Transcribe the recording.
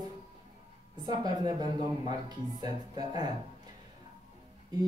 Zapewne będą marki ZTE. I